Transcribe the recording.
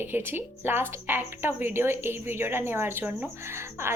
রেখেছি লাস্ট একটা ভিডিও, এই ভিডিওটা নেওয়ার জন্য।